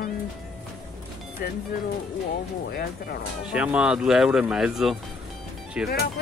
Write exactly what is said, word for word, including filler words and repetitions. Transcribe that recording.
Zenzero, uovo e altra roba. Siamo a due euro e mezzo circa. Però.